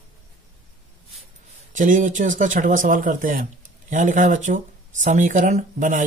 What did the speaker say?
चलिए बच्चों इसका छठवां सवाल करते हैं। यहाँ लिखा है बच्चों समीकरण बनाइए।